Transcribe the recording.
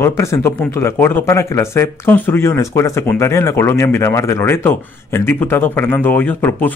Presentó punto de acuerdo para que la SEP construya una escuela secundaria en la colonia Miramar de Loreto. El diputado Fernando Hoyos propuso